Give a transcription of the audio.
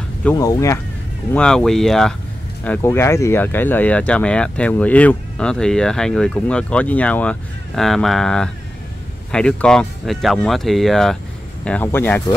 Chú ngụ nha, cũng quỳ cô gái thì kể lời cha mẹ theo người yêu đó, thì hai người cũng có với nhau mà hai đứa con. Chồng thì không có nhà cửa.